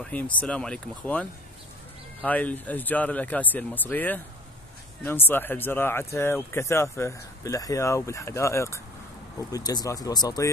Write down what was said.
الرحيم. السلام عليكم اخوان. هاي الأشجار الاكاسيا المصرية ننصح بزراعتها وبكثافة بالاحياء وبالحدائق وبالجزرات الوسطية.